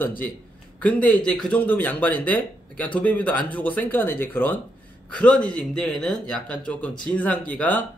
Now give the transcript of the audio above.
던지. 근데 이제 그 정도면 양반인데 그냥 도배비도 안 주고 쌩까는 이제 그런 이제 임대인은 약간 조금 진상기가.